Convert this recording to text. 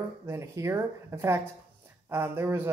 than here. In fact, there was